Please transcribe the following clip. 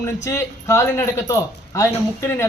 నుంచి కాలినడకతో ఆయన ముక్కుని.